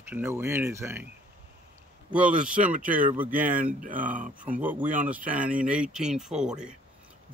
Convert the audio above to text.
To know anything. Well, the cemetery began, from what we understand, in 1840.